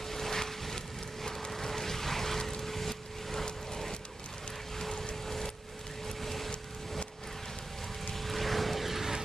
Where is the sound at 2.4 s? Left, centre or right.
Centre.